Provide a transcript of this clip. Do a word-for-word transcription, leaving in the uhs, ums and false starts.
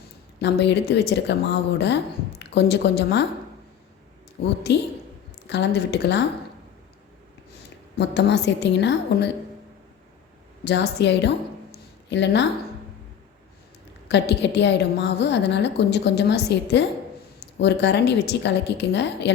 நம்ம எடுத்து வச்சுருக்க மாவோட கொஞ்சம் கொஞ்சமாக ஊற்றி கலந்து விட்டுக்கலாம். மொத்தமாக சேர்த்திங்கன்னா ஒன்று ஜாஸ்தி ஆகிடும், இல்லைன்னா கட்டி கட்டி ஆகிடும் மாவு. அதனால் கொஞ்சம் கொஞ்சமாக சேர்த்து ஒரு கரண்டி வச்சு கலக்கிக்குங்க.